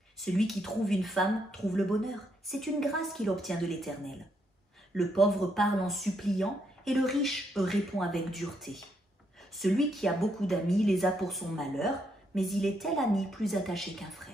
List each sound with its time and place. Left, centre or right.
0.2 s speech: centre
4.9 s speech: centre